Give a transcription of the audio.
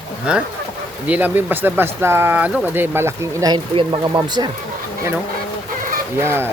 Ha? Hindi lang yung basta-basta ano, kasi malaking inahin po yan mga ma'am sir. Yan oh. Yan.